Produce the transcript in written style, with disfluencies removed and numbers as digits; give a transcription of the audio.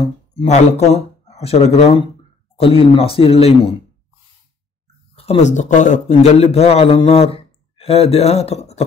معلقة 10 جرام، قليل من عصير الليمون. 5 دقائق بنقلبها على النار هادئة.